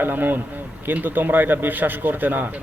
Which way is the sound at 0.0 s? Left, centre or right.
Right.